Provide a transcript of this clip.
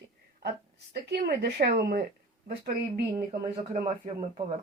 А з такими дешевими безперебійниками, зокрема фірми Power.